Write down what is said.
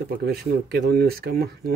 Para que ver si no quedó ni escama.